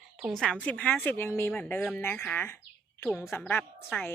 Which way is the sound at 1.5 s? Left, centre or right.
Left.